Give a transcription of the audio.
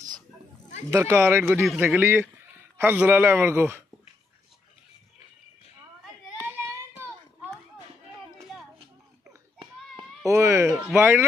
दरकार है इनको जीतने के लिए हंजला 11 को। ओए वाइड।